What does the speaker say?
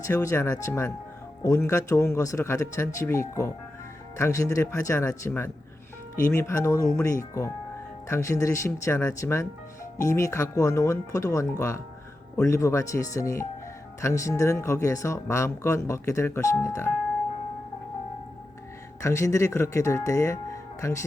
채우지 않았지만 온갖 좋은 것으로 가득 찬 집이 있고 당신들이 파지 않았지만 이미 파놓은 우물이 있고 당신들이 심지 않았지만 이미 가꾸어 놓은 포도원과 올리브밭이 있으니 당신들은 거기에서 마음껏 먹게 될 것입니다. 당신들이 그렇게 될 때에 당신